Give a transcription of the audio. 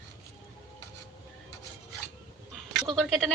করে কেটে।